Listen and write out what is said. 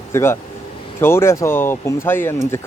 제가 겨울에서 봄 사이에는 이제.